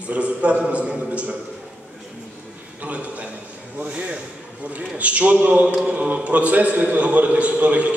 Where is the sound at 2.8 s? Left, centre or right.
Right.